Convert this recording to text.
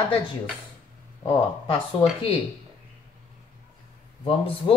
Nada disso. Ó, passou aqui. Vamos voltar.